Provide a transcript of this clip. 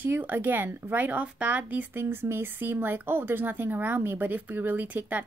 You again, right off bat, these things may seem like, oh, there's nothing around me, but if we really take that